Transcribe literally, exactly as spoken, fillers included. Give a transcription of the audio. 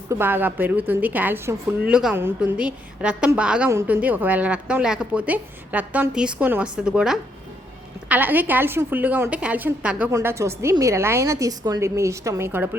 బాగా పెరుగుతుంది, కాల్షియం ఫుల్గా ఉంటుంది, రక్తం బాగా ఉంటుంది. ఒకవేళ రక్తం లేకపోతే రక్తం తీసుకొని వస్తుంది కూడా. అలాగే కాల్షియం ఫుల్గా ఉంటే కాల్షియం తగ్గకుండా చూస్తుంది. మీరు ఎలా అయినా తీసుకోండి, మీ ఇష్టం, మీ కడుపులో.